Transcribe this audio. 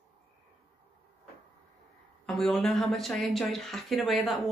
And we all know how much I enjoyed hacking away at that